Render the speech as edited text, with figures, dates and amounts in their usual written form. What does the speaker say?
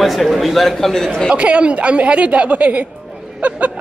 You gotta come to the table. Okay, I'm headed that way.